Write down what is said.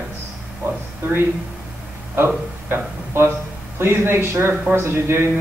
X plus 3. Oh, got the plus. Please make sure, of course, as you're doing